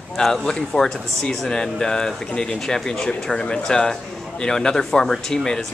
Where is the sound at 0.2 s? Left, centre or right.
Centre.